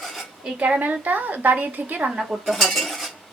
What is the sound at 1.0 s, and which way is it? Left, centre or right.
A woman's voice, right.